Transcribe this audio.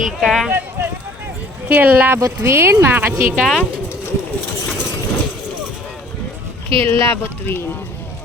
Chika. Kilabot Win, mga kachika. Kilabot Win.